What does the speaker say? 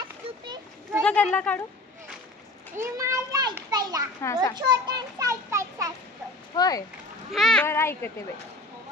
तुझा गल्ला काढू? हा, सांग. छोट्यांचा ऐकायचा असतो. होय, बरं, ऐकते बाई.